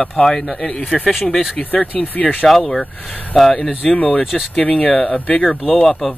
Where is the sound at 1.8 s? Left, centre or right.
Left.